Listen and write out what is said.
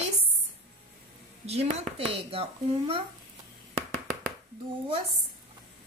De manteiga, uma, duas.